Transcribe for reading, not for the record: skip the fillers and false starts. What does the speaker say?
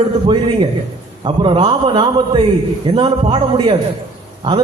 எடுத்து போயிருவீங்க. அப்புறம் ராம நாமத்தை என்னால பாட முடியாது.